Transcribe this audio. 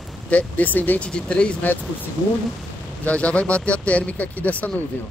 Descendente de 3 metros por segundo. Já já vai bater a térmica aqui dessa nuvem, ó.